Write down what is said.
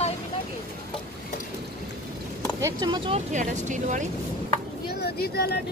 एक चम्मच और थी स्टील वाली। ये।